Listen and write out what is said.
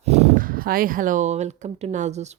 Hi hello, welcome to Nazu's.